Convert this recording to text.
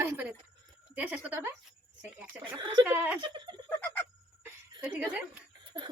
Plate যে শেষ করতে পারবে সেই 100 টাকা পুরস্কার। তো ঠিক আছে।